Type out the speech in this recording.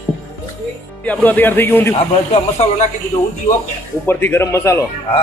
આપણું તૈયાર થઈ ગયું ઊંધિયું. હા, બસ મસાલો નાખી દીધો, ઊંધિયું ઓકે. ઉપરથી ગરમ મસાલો. હા.